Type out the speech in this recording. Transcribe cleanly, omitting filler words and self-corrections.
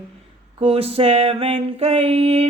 കുശവൻ കയ്യിൽ.